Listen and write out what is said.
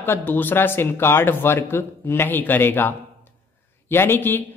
आपका दूसरा SIM card work नहीं करेगा। यानी कि